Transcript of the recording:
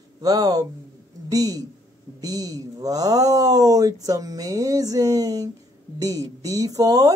Wow, D, D, wow, it's amazing. D, D for?